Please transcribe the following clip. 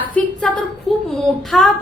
ट्रॅफिकचा तर खूप मोठा.